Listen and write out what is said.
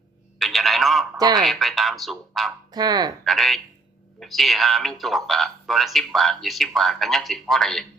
เป็นจังไดเนาะ จ้า เฮาก็เฮ็ดไปตามสูตรครับ ค่ะ ก็ได้ FC หามีโชคอะตัวละ10 บาท20 บาทก็ยังสิพอได้